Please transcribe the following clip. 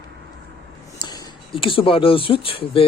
2 su bardağı süt ve